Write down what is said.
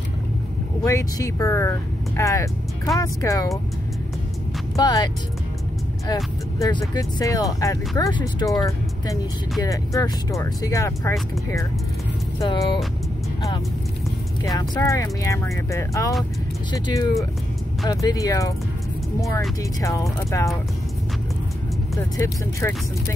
Way cheaper at Costco, but if there's a good sale at the grocery store, then you should get it at the grocery store. So you got to price compare. So, yeah, I'm sorry I'm yammering a bit. I should do a video more in detail about the tips and tricks and things.